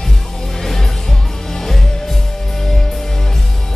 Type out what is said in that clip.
Away from here.